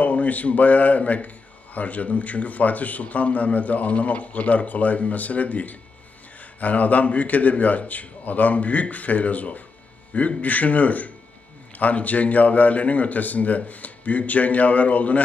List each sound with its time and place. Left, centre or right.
0.0 s a man's voice: left